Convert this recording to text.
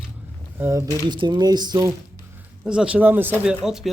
Byli w tym miejscu. My zaczynamy sobie od